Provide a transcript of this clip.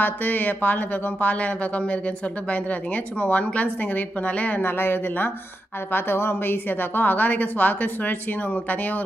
பார்த்து பாலின பெருக்கம் பாலின பெருக்கம் இருக்குன்னு சொல்லிட்டு பயந்துடாதீங்க. சும்மா ஒன் கிளான்ஸ் நீங்கள் ரீட் பண்ணாலே நல்லா எழுதிடலாம். அதை பார்த்தவங்க ரொம்ப ஈஸியாக தான் இருக்கும். அகாரிகஸ் வாழ்க்கை சுழற்சின்னு உங்களுக்கு தனியாக ஒரு